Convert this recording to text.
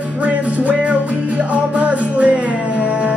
Difference where we all must live.